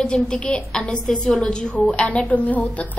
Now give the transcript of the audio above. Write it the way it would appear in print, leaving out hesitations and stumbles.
ଯେମିତିକି ଆନେସ୍ଥେସିଓଲୋଜି ହଉ, ଆନାଟୋମି ହଉ, ତ।